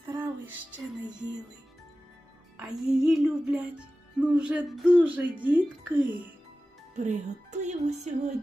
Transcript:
Страви ще не їли, а її люблять ну вже дуже дітки. Приготуємо сьогодні.